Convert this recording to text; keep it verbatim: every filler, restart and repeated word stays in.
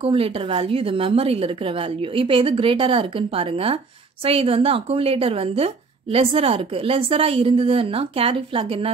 Accumulator value, இது மெமரியில் இருக்கிற வேல்யூ. இப்போ எது கிரேட்டராக இருக்குன்னு பாருங்கள். ஸோ இது வந்து அக்குமுலேட்டர் வந்து லெஸராக இருக்குது. லெஸராக இருந்ததுன்னா கேரி ஃப்ளாக் என்ன?